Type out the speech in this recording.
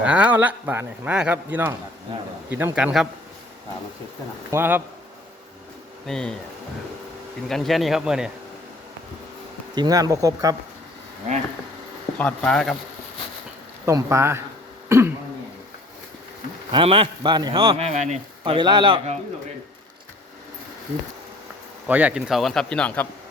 เอาละบาทนี่มาครับพี่น้อง กินน้ำกันครับ หัวครับ นี่ กินกันแค่นี้ครับเมื่อนี้ ทีมงานบครบครับ ทอดปลาครับ ต้มปลา มามาบ้านนี่เฮา มามานี่ พอเวลาแล้ว ขออยากกินข้าวกันครับพี่น้องครับ